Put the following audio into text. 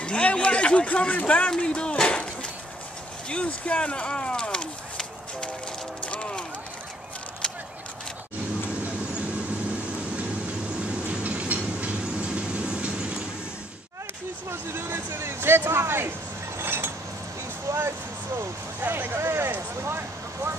Hey, why is you coming by me, though? You was kind of, How is you supposed to do this to these Say it to my face. These flags are so fast.